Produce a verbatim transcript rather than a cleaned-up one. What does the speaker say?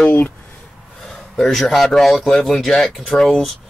There's your hydraulic leveling jack controls.